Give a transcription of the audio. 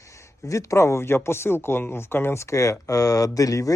Відправив я посилку в Кам'янське Delivery.